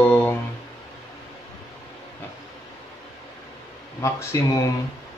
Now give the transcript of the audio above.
Maximum.